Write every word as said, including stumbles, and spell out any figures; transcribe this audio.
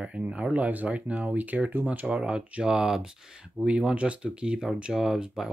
In our lives right now, we care too much about our jobs. We want just to keep our jobs by